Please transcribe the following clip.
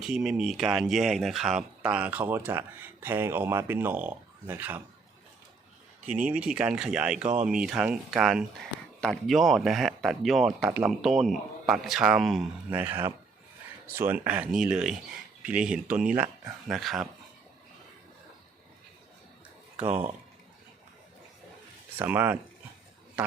ที่ไม่มีการแยกนะครับ ตาเขาก็จะแทงออกมาเป็นหน่อนะครับ ทีนี้วิธีการขยายก็มีทั้งการตัดยอดนะฮะตัดยอดตัดลำต้น ปักชำนะครับ ส่วนนี่เลย พี่เลเห็นต้นนี้ละนะครับ ก็ สามารถ